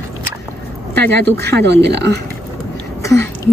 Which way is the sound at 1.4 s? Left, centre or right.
Right.